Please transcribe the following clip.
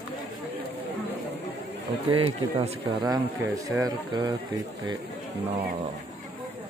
Oke, kita sekarang geser ke titik 0.